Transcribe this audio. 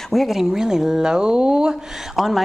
We are getting really low on my